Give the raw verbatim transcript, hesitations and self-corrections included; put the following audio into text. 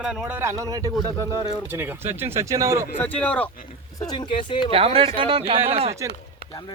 ನೋಡಿದ್ರೆ ಹನ್ನೊಂದು ಗಂಟೆಗೆ ಊಟ ತಂದವ್ರು ಇವ್ರು. ಸಚಿನ್ ಸಚಿನ್ ಅವರು. ಸಚಿನ್ ಅವರು, ಸಚಿನ್ ಕೇಸಿ. ಕ್ಯಾಮ್ರಾ ಇಟ್ಕೊಂಡು. ಇಲ್ಲ, ಇಲ್ಲ, ಸಚಿನ್.